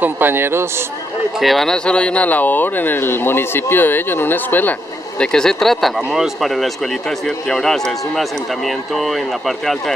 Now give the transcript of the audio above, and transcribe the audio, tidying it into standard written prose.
Compañeros que van a hacer hoy una labor en el municipio de Bello, en una escuela. ¿De qué se trata? Vamos para la escuelita Te Abraza, es un asentamiento en la parte alta.